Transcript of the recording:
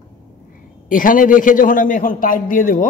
এখানে রেখে যখন আমি এখন টাইট দিয়ে দেব।